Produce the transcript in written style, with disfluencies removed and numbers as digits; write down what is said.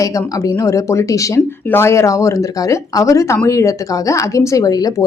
அப்படின்னு ஒரு பொலிட்டீஷியன், லாயராகவும் இருந்திருக்காரு. அவர் தமிழீழத்துக்காக அகிம்சை வழியில.